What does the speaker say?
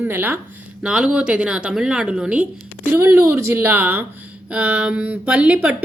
నెల 4వ తేదీన తమిళనాడులోని తిరువల్లూరు జిల్లా పల్లిపట్టు.